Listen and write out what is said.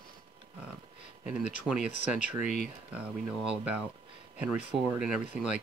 And in the 20th century, we know all about Henry Ford and everything like